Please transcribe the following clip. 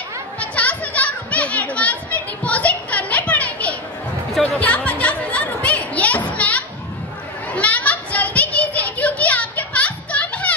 50,000 रुपए एडवांस में डिपॉजिट करने पड़ेंगे। क्या 50,000 रुपए? Yes ma'am. Ma'am आप जल्दी कीजिए क्योंकि आपके पास कम है।